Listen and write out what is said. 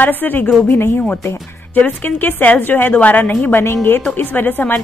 से रिग्रो भी नहीं होते हैं। जब स्किन के सेल्स जो है दोबारा नहीं बनेंगे तो इस वजह से हमारे